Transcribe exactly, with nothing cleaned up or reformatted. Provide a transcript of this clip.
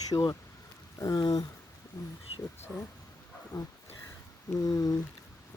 Що, е, що це? А, м,